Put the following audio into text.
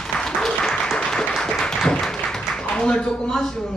오늘 조금 아쉬운.